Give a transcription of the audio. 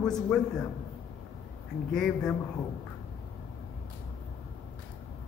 Was with them and gave them hope.